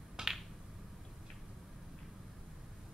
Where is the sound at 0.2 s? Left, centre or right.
Centre.